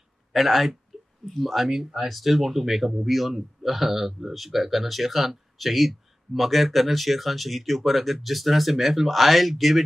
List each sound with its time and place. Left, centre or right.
0.3 s speech: centre